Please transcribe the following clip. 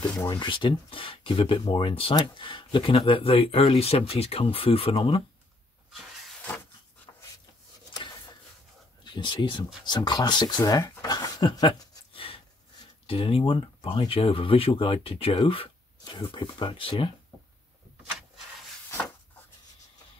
Bit more interesting, give a bit more insight. Looking at the early 70s Kung Fu phenomenon. As you can see, some classics there. Did anyone buy Jove? A visual guide to Jove. Jove paperbacks here.